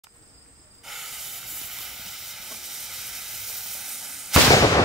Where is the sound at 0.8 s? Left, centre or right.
Centre.